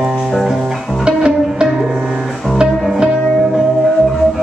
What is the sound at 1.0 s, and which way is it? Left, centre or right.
Music, right.